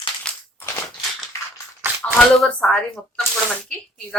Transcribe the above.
All over sari మొత్తం కూడా మనకి ఇలా.